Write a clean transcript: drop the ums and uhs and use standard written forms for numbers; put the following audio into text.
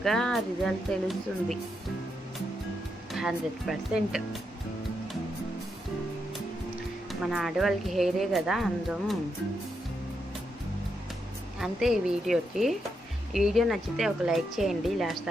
Result తెలుస్తుంది 100%. మన ఆడవాళ్ళకి హెయిరే కదా అందం. అంతే ఈ వీడియోకి. ఈ వీడియో నచ్చితే ఒక లైక్ చేయండి. లాస్ట్.